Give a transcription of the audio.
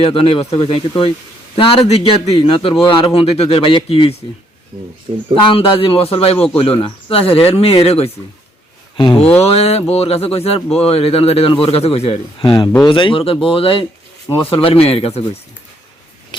তখন এই অবস্থা কইছে কি তুই আরে জিজ্ঞাতি না তোর বউ আর ফোন দিত যে ভাইয়া কি হয়েছে। তা আন্দাজি মসল ভাই বউ কইলো না, তো আসলে এর মেয়েরে কইছে, বউর কাছে কইছে, আর বউ রেদান রেদান বউর কাছে কইছে আর। হ্যাঁ, বউ যাই। বউ যাই মফসল ভাইয়ের মেয়ের কাছে কইছে।